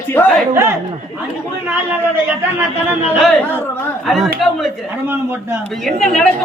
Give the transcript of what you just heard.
அஞ்சு கூட நாலு நாள் எட்டாம் நாள் தானே நல்லா. அறிவு இருக்கா உங்களுக்கு? அடமானம் போட்டேன். இப்ப என்ன நடக்க?